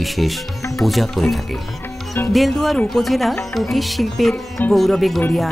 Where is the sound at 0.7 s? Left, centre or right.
Centre.